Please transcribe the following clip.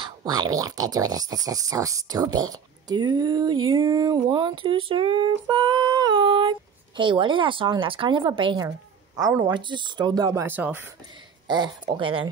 Why do we have to do this? This is so stupid. Do you want to survive? Hey, what is that song? That's kind of a banger. I don't know, I just stole that myself. Okay then.